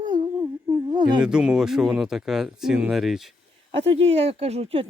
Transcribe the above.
І не думала, що воно така цінна річ. А тоді я кажу, тьоть.